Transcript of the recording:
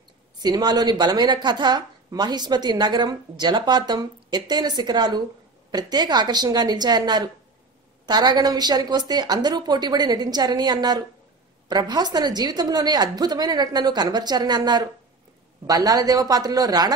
సినిమాలోని బలమైన కథ, మహిష్మతి నగరం, జలపాతం, ఎత్తైన శిఖరాలు ప్రత్యేక ఆకర్షణగా నిలిచాయన్నారు. తారాగణం విషయానికి వస్తే అందరూ పోటీపడి నటించారని అన్నారు. ప్రభాస్ తన జీవితంలోనే అద్భుతమైన నటనను కనబర్చారని అన్నారు. భల్లాలదేవ పాత్రలో రాణా.